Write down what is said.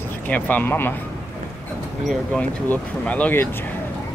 Since we can't find Mama, we are going to look for my luggage.